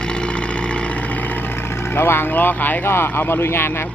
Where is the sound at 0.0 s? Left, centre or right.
Centre; by 3.8 s left.